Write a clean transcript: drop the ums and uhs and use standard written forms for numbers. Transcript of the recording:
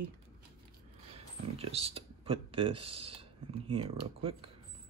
Let me just put this in here real quick.